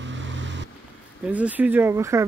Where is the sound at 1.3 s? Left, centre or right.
Centre.